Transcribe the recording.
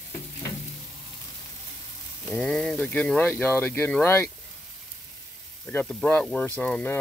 They're getting right, y'all. They're getting right. I got the bratwurst on now.